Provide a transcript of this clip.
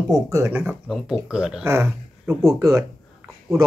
ปู่เกิดนะครับ หลวงปู่เกิดเหรอ หลวงปู่เกิดอุด